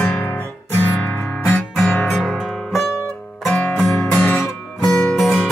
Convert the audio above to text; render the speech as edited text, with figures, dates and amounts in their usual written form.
(no speech)